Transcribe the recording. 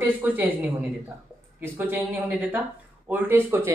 Voltage को change नहीं होने देता। किसको चेंज नहीं होने देता? वोल्टेज को चेंज।